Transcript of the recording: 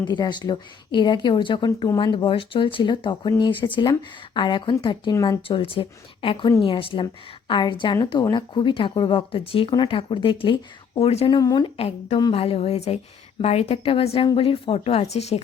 মন্দির আসলো। এর আগে ওর যখন 2 মান্থ বয়স চলছিল তখন নিয়ে এসেছিলাম, আর এখন 13 মান্থ চলছে, এখন নিয়ে আসলাম। আর জানো তো ওনা খুবই ঠাকুর ভক্ত, যে কোনো ঠাকুর দেখলেই ওর যেন মন একদম ভালো হয়ে যায়। বাড়িতে একটা বজরংবলীর ফটো আছে।